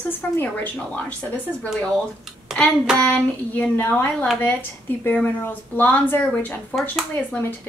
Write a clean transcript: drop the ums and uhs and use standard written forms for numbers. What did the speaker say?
This was from the original launch, so this is really old. And then, you know I love it, the Bare Minerals Blonzer, which unfortunately is limited